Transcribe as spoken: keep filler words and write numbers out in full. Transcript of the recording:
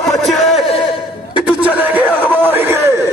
बच्चे इत्थूं चले गए, अगवा होई गए।